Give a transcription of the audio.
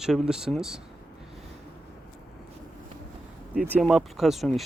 Açabilirsiniz. DTM aplikasyonu.